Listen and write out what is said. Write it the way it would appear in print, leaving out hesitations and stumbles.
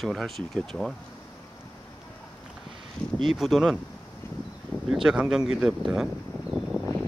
할 수 있겠죠. 이 부도는 일제강점기 때부터.